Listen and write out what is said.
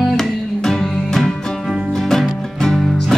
(no speech)